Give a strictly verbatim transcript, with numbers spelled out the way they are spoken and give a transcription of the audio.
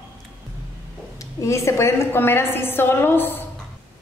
Y se pueden comer así solos.